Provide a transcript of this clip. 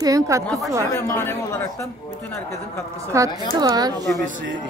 Köyün katkısı var. Maddi ve manevi olaraktan bütün herkesin katkısı var. Katkısı var. Kimisi.